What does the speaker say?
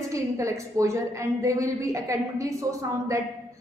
Clinical exposure, and they will be academically so sound that